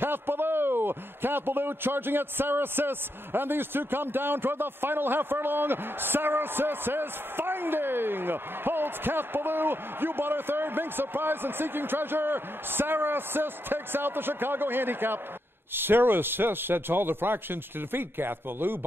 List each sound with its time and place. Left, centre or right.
0.0 s a man's voice: right